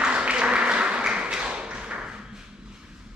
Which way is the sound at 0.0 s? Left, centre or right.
Right.